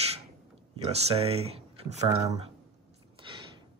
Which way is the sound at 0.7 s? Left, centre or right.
Right.